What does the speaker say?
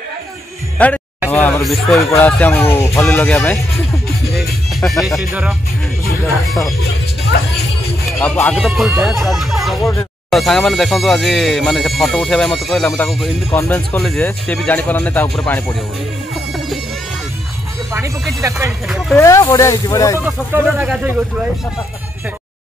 ଆମର ବିଶ୍ୱ ବି ପଳେଇ ଆସିଛି ଆମକୁ ହୋଲି ଲଗେଇବା ପାଇଁ। ଆଉ ଆଗେ ତ ଫୁଲ୍ ଡ୍ୟାନ୍ସ। ସାଙ୍ଗମାନେ ଦେଖନ୍ତୁ, ଆଜି ମାନେ ସେ ଫଟୋ ଉଠେଇବା ପାଇଁ ମୋତେ କହିଲା, ମୁଁ ତାକୁ ଏମିତି କନଭିନ୍ସ କଲି ଯେ ସିଏ ବି ଜାଣିପାରିଲାନି ତା ଉପରେ ପାଣି ପଡ଼ିବ ବୋଲି। ପାଣି ପକେଇଛି ତାକୁ। ଏ ବଢ଼ିଆ ହେଇଛି, ବଢ଼ିଆ ହେଇଛି। ସକାଳୁ ଗାଧେଇ କରୁଛୁ ଭାଇ।